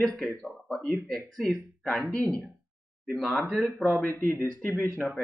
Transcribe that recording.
Case നോക്കാം. അപ്പോൾ if X is continuous, the marginal probability distribution of